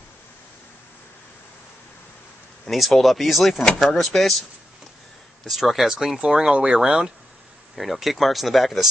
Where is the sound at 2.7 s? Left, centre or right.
Centre.